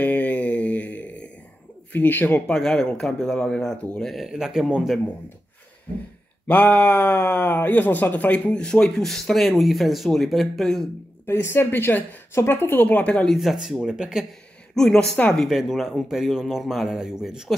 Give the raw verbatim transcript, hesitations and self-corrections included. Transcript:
Finisce col pagare col cambio dell'allenatore, da che mondo è mondo. Ma io sono stato fra i più, suoi più strenui difensori per, per, per il semplice, soprattutto dopo la penalizzazione, perché lui non sta vivendo una, un periodo normale alla Juventus.